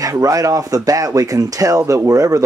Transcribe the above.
Right off the bat, we can tell that wherever the